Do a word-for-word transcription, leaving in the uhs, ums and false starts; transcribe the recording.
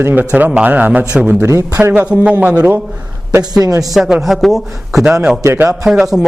것처럼 많은 아마추어 분들이 팔과 손목만으로 백스윙을 시작을 하고 그 다음에 어깨가 팔과 손목